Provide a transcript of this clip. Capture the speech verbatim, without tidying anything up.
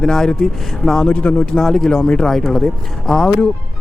പതിനായിരത്തി നാനൂറ്റി തൊണ്ണൂറ്റി നാല് കിലോമീറ്റർ ആയിട്ടുള്ളത്. ആ ഒരു.